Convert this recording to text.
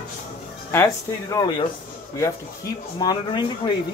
As stated earlier, we have to keep monitoring the gravy.